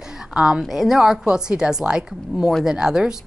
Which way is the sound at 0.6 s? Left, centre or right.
Centre.